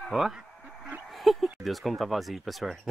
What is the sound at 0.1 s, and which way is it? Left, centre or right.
Speech, centre.